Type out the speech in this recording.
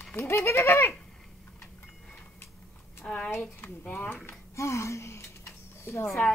Alright, I'm back. So.